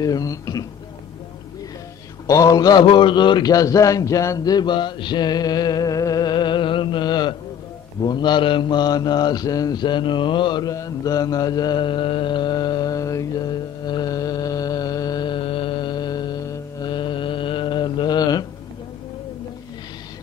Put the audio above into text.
Ol gafurdur kesen kendi başını. Bunların manasını sen öğrendin acele.